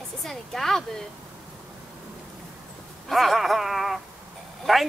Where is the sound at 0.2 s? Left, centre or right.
Centre.